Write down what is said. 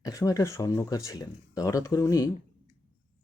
একসময় একটা স্বর্ণকার ছিলেন। তা হঠাৎ করে উনি